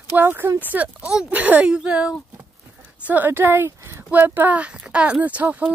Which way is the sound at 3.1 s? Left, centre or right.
Right.